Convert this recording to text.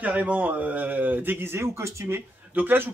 Carrément déguisé ou costumé. Donc là, je vous